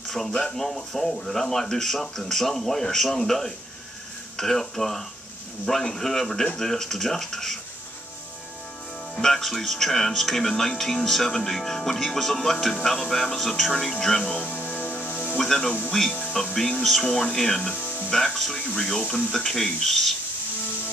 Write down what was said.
From that moment forward, that I might do something somewhere, someday, to help bring whoever did this to justice. Baxley's chance came in 1970 when he was elected Alabama's Attorney General. Within a week of being sworn in, Baxley reopened the case.